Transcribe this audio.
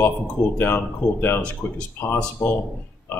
Off and cool it down as quick as possible.